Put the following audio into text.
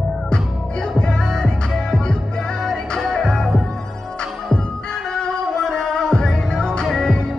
You got it, girl, you got it, girl. I don't wanna play no game.